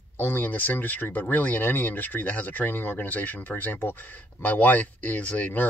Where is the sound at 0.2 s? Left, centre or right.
Left.